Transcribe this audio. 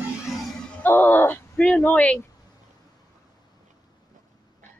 Ugh, really annoying.